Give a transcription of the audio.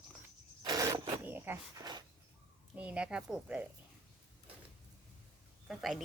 นี่นะคะ นี่นะคะปลูกเลย ก็ใส่